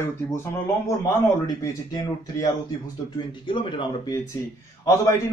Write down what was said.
অতিভুজ। আমরা লম্বর মান অলরেডি পেয়েছি 10√3 আর অতিভুজ তো 20 কিলোমিটার আমরা পেয়েছি। অথবা এটি।